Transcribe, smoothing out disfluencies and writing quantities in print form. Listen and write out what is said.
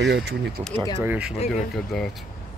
Elcsúnyították teljesen a gyereket, de hát.